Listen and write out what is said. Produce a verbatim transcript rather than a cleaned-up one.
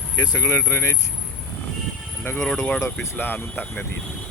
हे सगळं ड्रेनेज नगर road ward ऑफिसला आणून टाकण्यात येईल.